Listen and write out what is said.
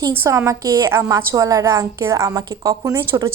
Think so আমাকে মাছওয়ালারা uncle আমাকে কখনোই ছোট।